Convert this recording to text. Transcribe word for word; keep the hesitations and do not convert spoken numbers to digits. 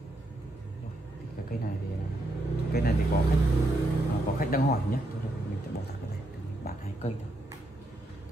Rồi, thì cái cây này thì cây này thì có khách có khách đang hỏi nhé. Thôi mình sẽ bỏ tạm cái này để mình bán hai cây thôi.